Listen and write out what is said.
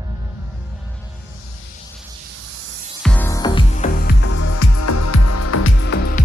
(no speech)